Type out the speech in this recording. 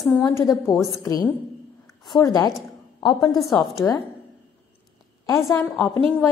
Move on to the post screen. For that, open the software. As I am opening